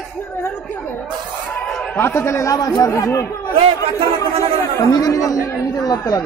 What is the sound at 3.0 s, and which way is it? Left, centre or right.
Speech, left.